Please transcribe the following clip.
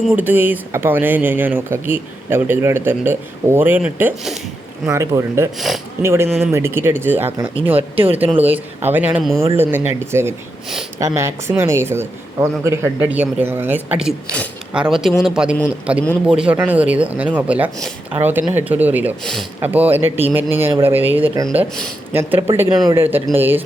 കൊടുത്തു ഗൈസ്. അപ്പോൾ അവനെ ഞാൻ നോക്കാക്കി. ഡബിൾ ടെക്നോ എടുത്തിട്ടുണ്ട്. ഓറിയോൺ ഇട്ട് മാറിപ്പോയിട്ടുണ്ട്. ഇനി ഇവിടെ നിന്ന് മെഡിക്കറ്റ് അടിച്ച് ആക്കണം. ഇനി ഒറ്റ ഒരുത്തനുള്ളൂ ഗൈസ്. അവനാണ് മേളിൽ നിന്ന് തന്നെ അടിച്ചവൻ. ആ മാക്സിമമാണ് ഗൈസ് അത്. അപ്പോൾ നമുക്കൊരു ഹെഡ് അടിക്കാൻ പറ്റുമോ നോക്കാം ഗൈസ്. അടിച്ചു. 63 13 13 ബോഡി ഷോട്ടാണ് കയറിയത്. എന്നാലും കുഴപ്പമില്ല. 62 ഹെഡ് ഷോട്ട് കയറിയല്ലോ. അപ്പോൾ എന്റെ ടീമേറ്റിനെ ഞാൻ ഇവിടെ റിവൈവ് ചെയ്തിട്ടുണ്ട്. ഞാൻ ട്രിപ്പിൾ ടെക്നോൺ ഇവിടെ എടുത്തിട്ടുണ്ട് ഗൈസ്.